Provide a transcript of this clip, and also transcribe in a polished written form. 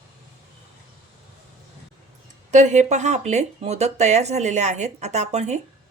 तर हे पहा, आपले मोदक तयार झालेले आहेत. आता आपण हे